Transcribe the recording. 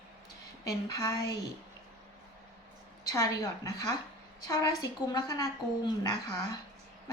เป็นไพ่ Chariot นะคะ ชาวราศีกุมลัคนากุมนะคะ